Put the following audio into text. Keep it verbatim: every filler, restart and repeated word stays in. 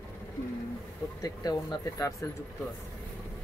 হুম। প্রত্যেকটা ওড়নাতে টার্সেল যুক্ত আছে।